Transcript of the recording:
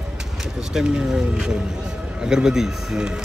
First time. Agarbattis.